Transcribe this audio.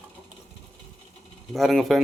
பாருங்கள் ஃப்ரெண்ட்ஸ்.